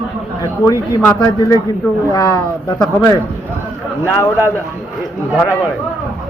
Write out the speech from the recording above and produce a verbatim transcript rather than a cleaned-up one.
কড়ি কি মাথায় দিলে কিন্তু আহ, ব্যথা কমে? না, ওটা ধরা পড়ে।